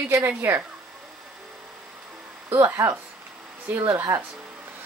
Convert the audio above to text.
You get in here. Ooh, a house. See a little house.